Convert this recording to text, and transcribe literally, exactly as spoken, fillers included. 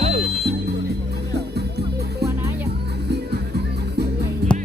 ตื่นตัวนะอย่า